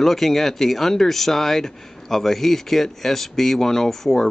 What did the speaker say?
Looking at the underside of a Heathkit SB104